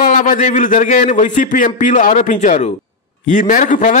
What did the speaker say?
లావాదేవీలు జరిగాయని వైసీపీ ఎంపీలు ఆరోపించారు. ఈ మేరకు ప్రధాని